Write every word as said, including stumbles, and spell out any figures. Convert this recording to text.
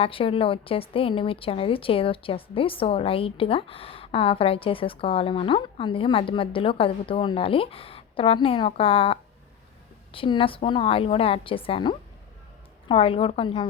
షేడ్లో వచ్చేస్తే ఎండుమిర్చి అనేది చేదు వచ్చేస్తుంది. సో లైట్గా ఫ్రై చేసేసుకోవాలి మనం. అందుకే మధ్య మధ్యలో కదుపుతూ ఉండాలి. తర్వాత నేను ఒక చిన్న స్పూన్ ఆయిల్ కూడా యాడ్ చేశాను. ఆయిల్ కూడా కొంచెం.